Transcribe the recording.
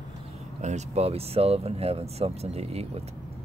And there's Bobby Sullivan having something to eat with.